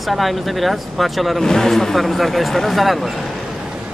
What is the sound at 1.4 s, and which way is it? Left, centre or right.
Speech, centre.